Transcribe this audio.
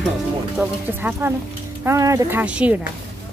So let's just have fun. I'm at the cashier now.